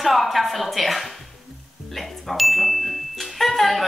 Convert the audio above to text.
Choklad, kaffe eller te? Lätt varm choklad. Det var